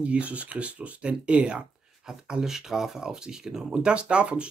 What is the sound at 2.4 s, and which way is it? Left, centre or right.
Speech, centre.